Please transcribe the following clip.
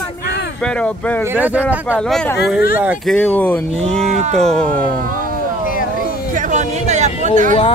Pero el beso era para el otro. Uy, qué bonito. Qué bonito, ya puta.